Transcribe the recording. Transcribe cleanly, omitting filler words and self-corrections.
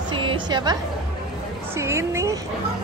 Si siapa? Si ini.